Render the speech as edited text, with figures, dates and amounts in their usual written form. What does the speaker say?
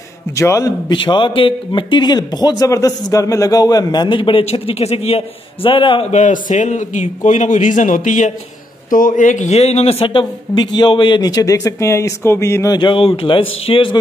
जाल बिछा के मटेरियल बहुत ज़बरदस्त इस घर में लगा हुआ है, मैनेज बड़े अच्छे तरीके से किया है। ज़ाहिर है सेल की कोई ना कोई रीज़न होती है। तो एक ये इन्होंने सेटअप भी किया हुआ है, ये नीचे देख सकते हैं, इसको भी इन्होंने जगह यूटिलाइज, चेयर्स को।